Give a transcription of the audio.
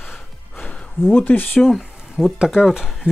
Вот и все. Вот такая вот.